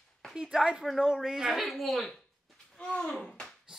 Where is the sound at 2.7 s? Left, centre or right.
Centre.